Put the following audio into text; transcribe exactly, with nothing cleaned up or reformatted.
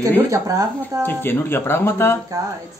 Καινούργια πράγματα. Και καινούργια πράγματα. Δημιουργικά, έτσι.